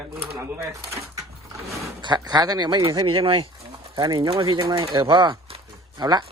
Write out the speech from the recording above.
มือคนหลังมือไป ขาทางนี้ไม่มี ทางนี้จักหน่อย ขานี่ยกมาพี่จักหน่อย เออ พอ เอาละ